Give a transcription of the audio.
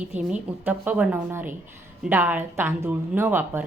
इथे मी उत्तप्पा बनवणार आहे, डाळ तांदूळ न वापर.